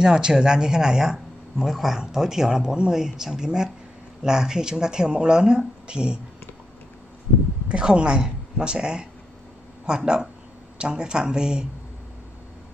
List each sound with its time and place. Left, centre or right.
0.0 s speech: centre
7.6 s speech: right